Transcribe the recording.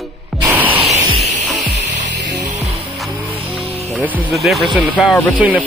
So this is the difference in the power between the